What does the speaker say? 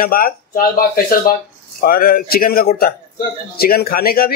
बाग, चार बाग, कैसर बाग। और चिकन का कुर्ता, चिकन खाने का भी।